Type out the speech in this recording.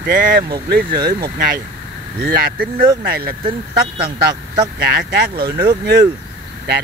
Trẻ em 1,5 lít một ngày. Là tính nước này là tính tất tần tật tất cả các loại nước như trà.